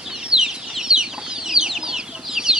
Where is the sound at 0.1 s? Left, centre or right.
Centre.